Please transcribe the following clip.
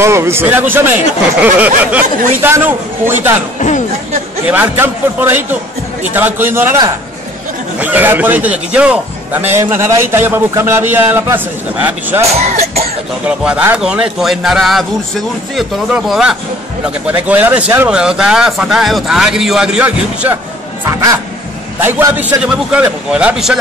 Mira, escúchame. Un gitano, que va al campo el pobrecito y estaban cogiendo naranja. Y llega el pobrecito y aquí yo, dame una naranjita yo para buscarme la vía en la plaza. Y dice, va a pichar, esto no te lo puedo dar, con esto es naranja dulce, dulce, esto no te lo puedo dar. Lo que puede coger a desear, porque esto está fatal, esto está agrio, agrio, agrio, picha, fatal. Da igual, picha, yo me busco la vía, pues coge la picha.